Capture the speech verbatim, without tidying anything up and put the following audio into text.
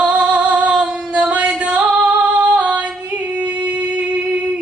На Майдані.